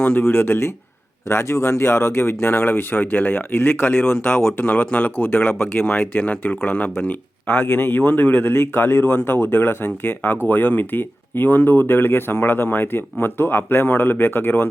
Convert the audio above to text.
ಒಂದು ವಿಡಿಯೋದಲ್ಲಿ ರಾಜೀವ್ ಗಾಂಧಿ ಆರೋಗ್ಯ ವಿಜ್ಞಾನಗಳ ವಿಶ್ವವಿದ್ಯಾಲಯ ಇಲ್ಲಿ ಖಾಲಿ ಇರುವಂತಹ ಒಟ್ಟು 44 ಹುದ್ದೆಗಳ ಬಗ್ಗೆ ಮಾಹಿತಿಯನ್ನು ತಿಳ್ಕೊಳ್ಳೋಣ ಬನ್ನಿ. ಹಾಗೆಯೇ ಈ ಒಂದು ವಿಡಿಯೋದಲ್ಲಿ ಖಾಲಿ ಇರುವಂತಹ ಹುದ್ದೆಗಳ ಸಂಖ್ಯೆ ಹಾಗೂ ವಯೋಮಿತಿ, ಈ ಒಂದು ಹುದ್ದೆಗಳಿಗೆ ಸಂಬಳದ ಮಾಹಿತಿ ಮತ್ತು ಅಪ್ಲೈ ಮಾಡಲು ಬೇಕಾಗಿರುವಂಥ.